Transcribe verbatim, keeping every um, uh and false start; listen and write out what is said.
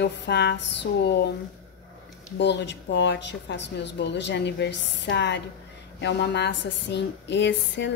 Eu faço bolo de pote, eu faço meus bolos de aniversário. É uma massa, assim, excelente.